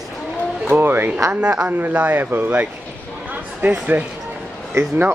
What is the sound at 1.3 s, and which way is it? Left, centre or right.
Speech, centre.